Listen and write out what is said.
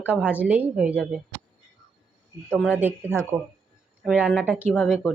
হালকা ভাজলেই হয়ে যাবে। তোমরা দেখতে থাকো আমি রান্নাটা কিভাবে করি।